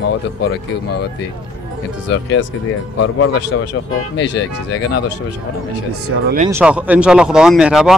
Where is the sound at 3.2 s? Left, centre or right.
Left.